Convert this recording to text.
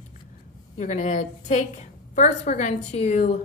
You're gonna take, first we're going to